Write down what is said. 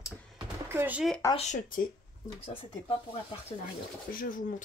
Que j'ai acheté. Donc ça, c'était pas pour un partenariat. Je vous montre.